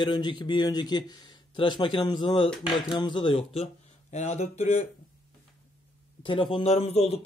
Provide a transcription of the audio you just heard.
Bir önceki tıraş makinamızda da yoktu. Yani adaptörü telefonlarımızda olduktan